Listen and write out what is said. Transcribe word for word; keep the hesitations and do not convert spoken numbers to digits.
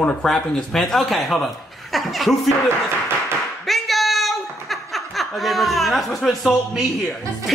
Crapping his pants. Okay, hold on. Who fielded this? Bingo! Okay, Bridget, you're not supposed to insult me here.